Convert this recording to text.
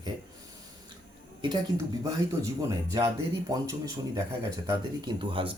এটা কিন্তু বিবাহিত জীবনে যাদেরই পঞ্চমে শনি দেখা গেছে তাদেরই কিন্তু।